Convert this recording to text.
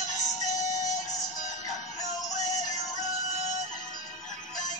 Mistakes, got nowhere to run.